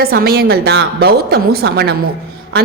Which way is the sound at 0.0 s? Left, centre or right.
Right.